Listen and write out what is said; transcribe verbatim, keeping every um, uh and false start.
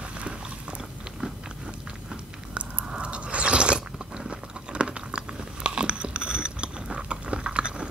(no speech)